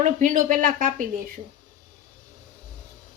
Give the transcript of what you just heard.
ભીંડો પહેલાં કાપી લઈશું.